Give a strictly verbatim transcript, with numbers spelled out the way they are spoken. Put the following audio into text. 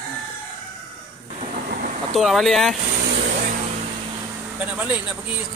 Atuk nak balik eh. Kan nak balik, nak pergi.